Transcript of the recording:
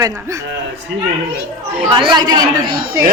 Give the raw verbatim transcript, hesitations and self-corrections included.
না, ভালো লাগছে কিন্তু।